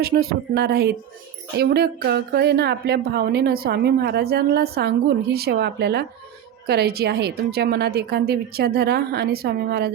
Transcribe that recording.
प्रश्न सुटणार आहेत. एवढे कळकळीनं आपल्या भावनेनं स्वामी महाराजांना सांगून ही सेवा आपल्याला करायची आहे. तुमच्या मनात एखादी इच्छा धरा आणि स्वामी महाराज.